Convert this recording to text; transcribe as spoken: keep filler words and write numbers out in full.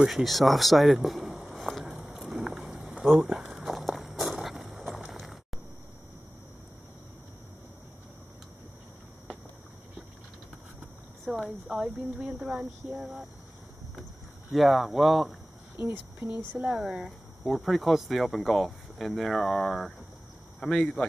Squishy, soft-sided boat. So is oil being drilled around here, right? Yeah, well, In this peninsula, or? We're pretty close to the open Gulf, and there are, how many, like,